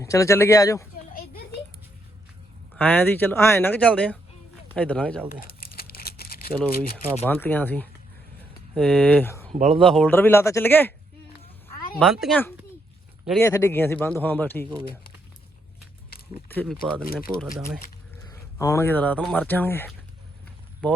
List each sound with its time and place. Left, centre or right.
0.0 s speech: centre
1.1 s a sound: left
2.7 s speech: centre
5.4 s crumpling: left
6.6 s speech: centre
9.5 s speech: centre
9.8 s speech: centre
11.9 s speech: centre
16.5 s speech: centre